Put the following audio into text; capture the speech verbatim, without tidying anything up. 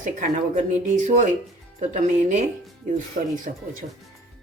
ખાના વગરની ડીશ હોય તો તમે એને યુઝ કરી શકો છો.